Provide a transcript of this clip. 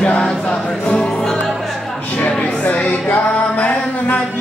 Zahrnout, že by se kámen nad.